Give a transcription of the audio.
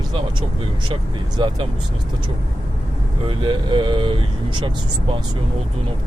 Ama çok da yumuşak değil. Zaten bu sınıfta çok öyle yumuşak süspansiyon olduğu nokta.